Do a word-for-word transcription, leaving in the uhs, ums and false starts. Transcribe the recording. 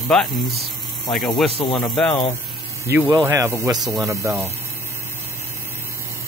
Buttons, like a whistle and a bell, you will have a whistle and a bell.